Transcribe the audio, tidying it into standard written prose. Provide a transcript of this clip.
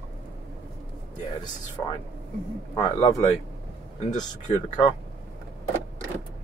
Yeah, this is fine. All right, lovely. And just secure the car.